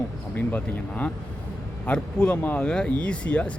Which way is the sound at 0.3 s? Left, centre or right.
Left.